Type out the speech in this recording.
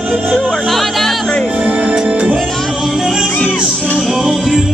You two are coming that great. Non esistono più.